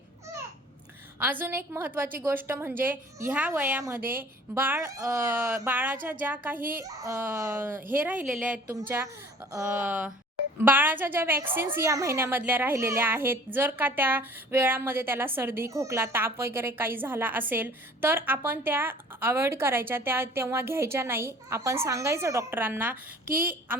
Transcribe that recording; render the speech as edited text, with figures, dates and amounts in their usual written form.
अजून एक महत्त्वाची गोष्ट म्हणजे ह्या वयामध्ये बाळाच्या ज्या काही हे राहिलेल्या आहेत तुमच्या बाळाच्या ज्या वॅक्सिन्स या महिन्यामधल्या राहिलेल्या आहेत, जर का त्या वेळामध्ये त्याला सर्दी, खोकला, ताप वगैरे काही झाला असेल तर आपण त्या अवॉइड करायच्या, त्या तेव्हा घ्यायच्या नाही. आपण सांगायचं डॉक्टरांना की.